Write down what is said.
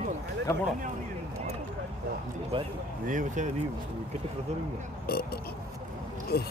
ഞാൻ പോണോ? നീ പക്ഷേ നീ വിക്കറ്റ് പ്രിസർവ്.